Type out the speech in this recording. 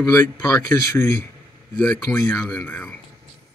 Lake Park history is at Coney Island now.